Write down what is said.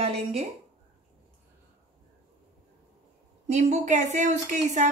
डालेंगे। नींबू कैसे हैं उसके हिसाब।